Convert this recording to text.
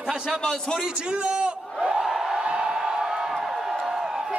다시 한번 소리 질러!